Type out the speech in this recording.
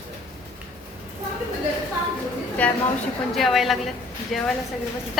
त्या मावशी पण जेवायला लागल्या, जेवायला सगळे बसले.